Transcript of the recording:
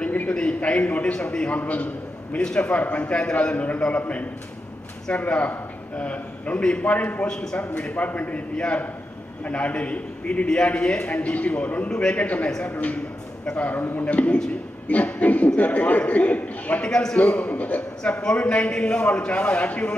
Bring it to the kind notice of the Honorable Minister for Panchayat Raj and Rural Development. Sir, రెండు important పోస్టులు sir me department, PR and RDV, PD DRDA and DPO రెండు vacant ఉన్నాయి sir గత 2-3 నెలల నుంచి. Sir, verticals sir, కోవిడ్-19లో వాళ్ళు చాలా active role.